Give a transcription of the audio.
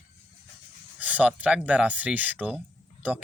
ছত্রাক দ্বারা সৃষ্ট।